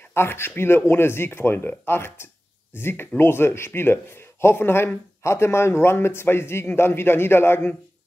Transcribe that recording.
8 Spiele ohne Sieg, Freunde. 8 sieglose Spiele. Hoffenheim hatte mal einen Run mit 2 Siegen, dann wieder Niederlagen.